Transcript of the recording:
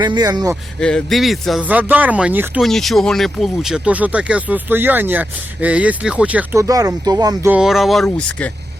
Примерно, дивіться, задарма ніхто нічого не получить. То, що таке состояние, якщо хоче хто даром, то вам до Рава-Руськи.